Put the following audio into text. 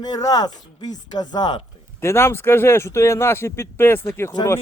Не раз собі сказати. Ти нам скажи, що то є наші підписники хороші.